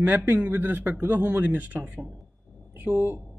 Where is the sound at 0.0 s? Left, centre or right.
Right.